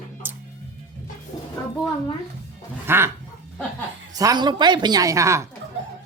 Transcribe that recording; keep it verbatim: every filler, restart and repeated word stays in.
เอาบ่วงมา ฮะ สั่งลงไปพะใหญ่ฮะ.